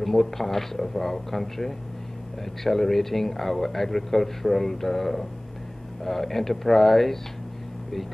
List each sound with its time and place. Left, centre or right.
0.0 s speech: centre